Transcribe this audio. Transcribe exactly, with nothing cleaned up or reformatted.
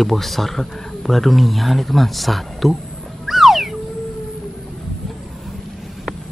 Besar bola dunia nih teman. Satu.